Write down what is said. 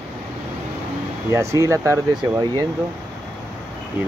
Y así la tarde se va yendo. Y